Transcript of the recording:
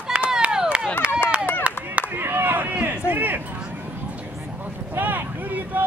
Zach, who do you throw?